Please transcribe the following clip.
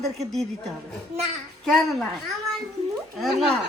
দিয়ে দিতে হবে। না। কেন না? আমার। না।